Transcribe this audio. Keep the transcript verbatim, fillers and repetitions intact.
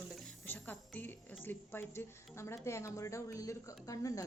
പക്ഷെ കത്തി സ്ലിപ്പായിട്ട് നമ്മുടെ തേങ്ങാമുറിയുടെ ഉള്ളിലൊരു കണ്ണുണ്ടാവില്ലേ.